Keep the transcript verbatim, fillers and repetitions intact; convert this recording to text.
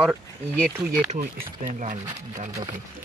और ये ठू ये ठू इसमें डाल डाल दो भाई।